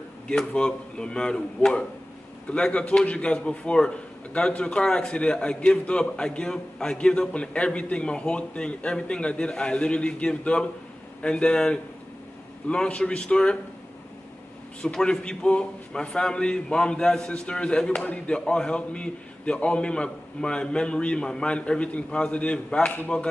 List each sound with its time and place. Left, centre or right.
0.3 s a man's voice: centre
14.8 s a man's voice: centre